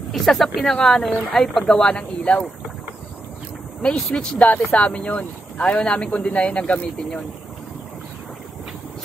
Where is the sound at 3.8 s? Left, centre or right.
Centre.